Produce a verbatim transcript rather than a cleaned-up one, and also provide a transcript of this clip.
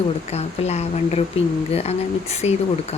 കൊടുക്കാം. ഇപ്പോൾ lavender, pink അങ്ങനെ മിക്സ് ചെയ്ത് കൊടുക്കാം.